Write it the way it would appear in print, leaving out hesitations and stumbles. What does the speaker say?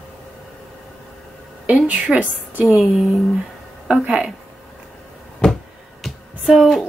Interesting. Okay. So